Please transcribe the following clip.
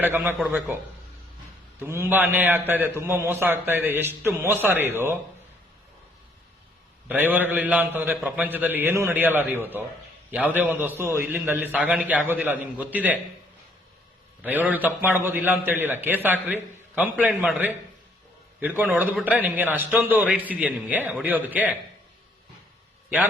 ಗಮನ ಕೊಡಬೇಕು. ತುಂಬಾ ಅನ್ಯಾಯ ಆಗ್ತಾ ಇದೆ, ತುಂಬಾ ಮೋಸ ಆಗ್ತಾ ಇದೆ. ಎಷ್ಟು ಮೋಸ ರೀ ಇದು. ಡ್ರೈವರ್ಗಳಿಲ್ಲ ಅಂತಂದ್ರೆ ಪ್ರಪಂಚದಲ್ಲಿ ಏನೂ ನಡೆಯಲ್ಲ ರೀ. ಇವತ್ತು ಯಾವುದೇ ಒಂದು ವಸ್ತು ಇಲ್ಲಿಂದ ಅಲ್ಲಿ ಸಾಗಾಣಿಕೆ ಆಗೋದಿಲ್ಲ, ನಿಮ್ಗೆ ಗೊತ್ತಿದೆ. ಡ್ರೈವರ್ಗಳು ತಪ್ಪು ಮಾಡ್ಬೋದು, ಇಲ್ಲ ಅಂತ ಹೇಳಿಲ್ಲ. ಕೇಸ್ ಹಾಕ್ರಿ, ಕಂಪ್ಲೇಂಟ್ ಮಾಡ್ರಿ. ಹಿಡ್ಕೊಂಡು ಹೊಡೆದು ಬಿಟ್ರೆ ನಿಮ್ಗೇನು ಅಷ್ಟೊಂದು ರೈಟ್ಸ್ ಇದೆಯಾ ನಿಮ್ಗೆ ಹೊಡೆಯೋದಕ್ಕೆ? ಯಾರು?